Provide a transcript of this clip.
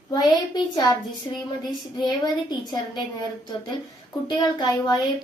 YIP charge Shrimati Revathi ടീച്ചറിന്റെ നേതൃത്വത്തിൽ കുട്ടികൾക്കായി YIP.